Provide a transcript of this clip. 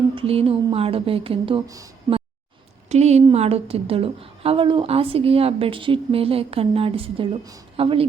Clean ಮಾಡಬೇಕೆಂದು clean ಮಾಡುತ್ತಿದ್ದಳು. ಅವಳು ಹಾಸಿಗೆಯ ಬೆಡ್ಶೀಟ್ ಮೇಲೆ ಕಣ್ಣಾಡಿಸಿದಳು. ಅವಳಿಗೆ.